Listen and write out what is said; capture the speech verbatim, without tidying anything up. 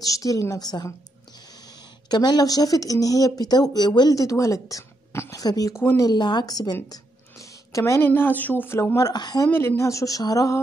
تشتري لنفسها. كمان لو شافت ان هي بتو... ولدت ولد فبيكون العكس بنت. كمان انها تشوف لو مرأة حامل انها تشوف شعرها.